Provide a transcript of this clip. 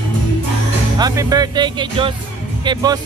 Happy birthday kay Jos, kay Boss.